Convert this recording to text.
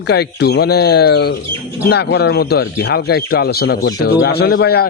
হালকা একটু মানে না করার মতো আর কি, হালকা একটু আলোচনা করতে হবে। আসলে ভাই।